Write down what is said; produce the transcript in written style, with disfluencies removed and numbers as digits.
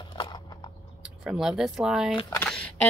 From Love This Life. And